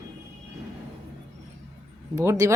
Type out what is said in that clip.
Vote দিবা।